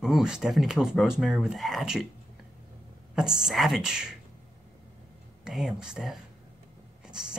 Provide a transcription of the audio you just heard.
Ooh, Stephanie kills Rosemary with a hatchet. That's savage. Damn, Steph. It's